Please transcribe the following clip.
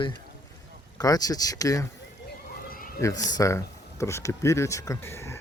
Качечки і все. Трошки пірячка.